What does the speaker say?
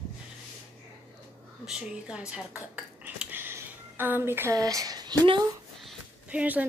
I'm sure you guys how to cook. Because, you know, parents let